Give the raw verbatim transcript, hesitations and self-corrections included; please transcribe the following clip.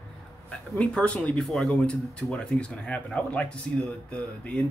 Me personally, before I go into the, to what I think is gonna happen, I would like to see the, the, the